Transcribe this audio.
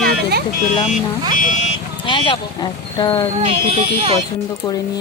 দেখতে পেলাম না। হ্যাঁ, যাবো। একটার মধ্যে থেকেই পছন্দ করে নিয়ে।